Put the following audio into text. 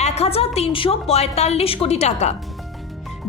1345 কোটি টাকা।